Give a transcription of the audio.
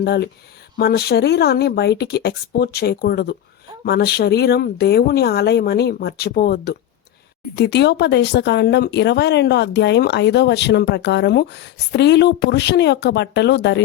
ఉండాలి. మన శరీరాన్ని బయటికి ఎక్స్పోజ్ చేయకూడదు. మన శరీరం దేవుని ఆలయమని మర్చిపోవద్దు. ద్వితీయోపదేశకాండం 22వ అధ్యాయం 5వ వచనం ప్రకారము స్త్రీలు పురుషుని యొక్క బట్టలు.